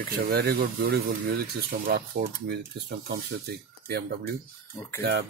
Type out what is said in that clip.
It's a very good, beautiful music system. Rockford music system comes with the BMW. Okay.